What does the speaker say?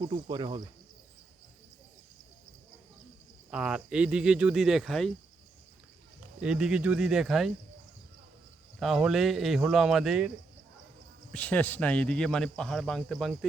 Foot উপরে হবে। আর এইদিকে যদি দেখাই, তাহলে এই হলো আমাদের শেষ নাই। এদিকে মানে পাহাড় ভাঙতে ভাঙতে।